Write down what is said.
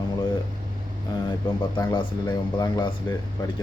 നമ്മൾ ഇപ്പം 10-ാം ക്ലാസ്സിൽ അല്ലെങ്കിൽ 9-ാം ക്ലാസ്സിൽ പഠിക്കുന്ന.